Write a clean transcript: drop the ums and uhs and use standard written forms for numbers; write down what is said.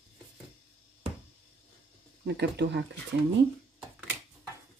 نقبضو هكا تاني.